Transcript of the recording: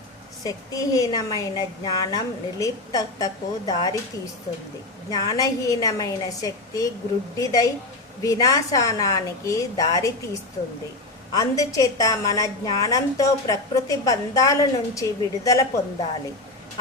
శక్తిహీనమైన జ్ఞానం నిర్లిప్తతకు దారితీస్తుంది. జ్ఞానహీనమైన శక్తి గ్రుడ్డిదై వినాశనానికి దారితీస్తుంది. అందుచేత మన జ్ఞానంతో ప్రకృతి బంధాల నుంచి విడుదల పొందాలి.